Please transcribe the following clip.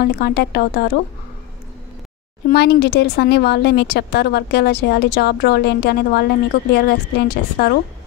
Contact అవుతారు. Remaining details అన్నీ వాళ్ళే మీకు చెప్తారు. వర్క్ ఎలా చేయాలి, జాబ్ రోల్ ఏంటి అనేది వాళ్ళే మీకు క్లియర్గా ఎక్స్ప్లెయిన్ చేస్తారు.